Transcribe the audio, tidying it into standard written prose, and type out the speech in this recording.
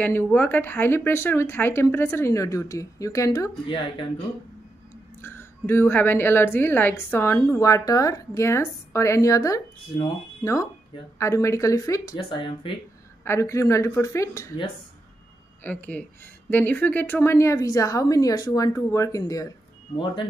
Can you work at highly pressure with high temperature in your duty? You can do? Yeah, I can do. Do you have any allergy like sun, water, gas or any other? No. No? Yeah. Are you medically fit? Yes, I am fit. Are you criminal report fit? Yes. Okay. Then if you get Romania visa, how many years you want to work in there? More than